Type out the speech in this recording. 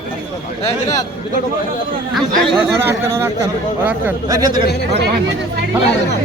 ওরা আটকান, ওরা আটকান, ওরা আটকান।